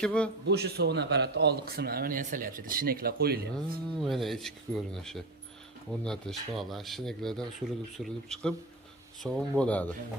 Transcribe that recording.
Bu? Bu shu sovun apparati oldi qismlari mana yasalyapti, shneklar qo'yilyapti. Mana ichki ko'rinishi. O'rnatishdan oldin shneklardan surilib surilib chiqib sovun bo'ladi.